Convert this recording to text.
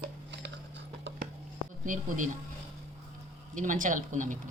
కొత్తిమీర, పుదీనా దీన్ని మంచిగా కలుపుకుందాం ఇప్పుడు.